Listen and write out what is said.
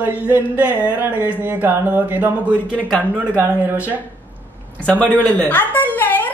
ഇതെന്റെ ഹെയറാണ് ഗൈസ് നിങ്ങൾ കാണുന്നത്. ഓക്കെ, ഇത് നമുക്ക് ഒരിക്കലും കണ്ണുകൊണ്ട് കാണാൻ കഴിയില്ല, പക്ഷെ സംഭവം അടിപൊളിയല്ലേ? അതല്ല.